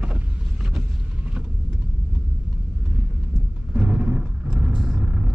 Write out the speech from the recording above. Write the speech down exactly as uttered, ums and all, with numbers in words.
(no speech)